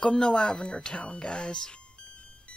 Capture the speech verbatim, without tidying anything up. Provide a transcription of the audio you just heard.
Welcome to Lavender Town, guys.